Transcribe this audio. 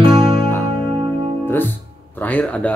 A. Terus terakhir ada